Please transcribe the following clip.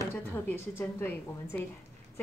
就特别是针对我们这一。